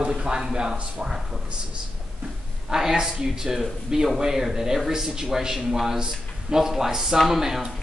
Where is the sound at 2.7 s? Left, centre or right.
Centre.